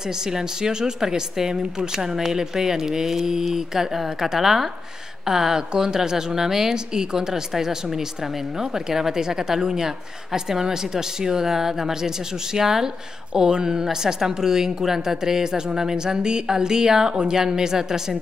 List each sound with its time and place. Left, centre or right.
0.3 s a woman's voice: centre